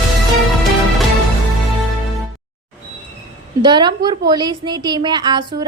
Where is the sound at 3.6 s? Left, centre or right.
Centre.